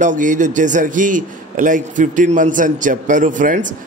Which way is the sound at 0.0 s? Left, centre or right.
Right.